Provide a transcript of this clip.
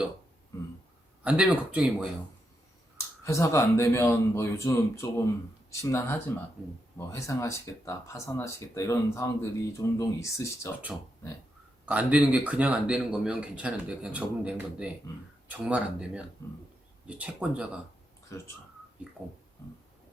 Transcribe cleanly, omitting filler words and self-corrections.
안 되면 걱정이 뭐예요? 회사가 안 되면 뭐 요즘 조금 심란하지만 뭐 회생하시겠다, 파산하시겠다 이런 상황들이 종종 있으시죠. 그렇죠. 네. 그러니까 안 되는 게 그냥 안 되는 거면 괜찮은데 그냥 접으면 되는 건데 정말 안 되면 이제 채권자가 그렇죠. 있고.